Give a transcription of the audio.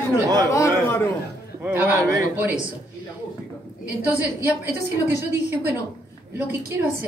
Está bárbaro. Está bárbaro, por eso. Entonces lo que yo dije, bueno, lo que quiero hacer.